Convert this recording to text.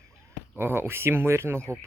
Усім мирного.